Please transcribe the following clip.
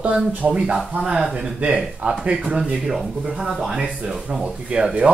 어떤 점이 나타나야 되는데 앞에 그런 얘기를 언급을 하나도 안 했어요. 그럼 어떻게 해야 돼요?